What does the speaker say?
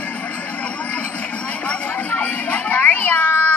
Daria!